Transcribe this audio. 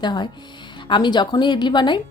হয়। আমি যখনই ইডলি বানাই।